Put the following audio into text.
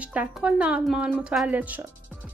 در کلن آلمان متولد شد.